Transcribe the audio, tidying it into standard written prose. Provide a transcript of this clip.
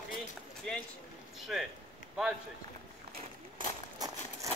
5, 3. Walczyć.